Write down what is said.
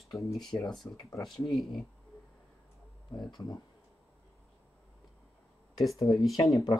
Что не все рассылки прошли, и поэтому тестовое вещание.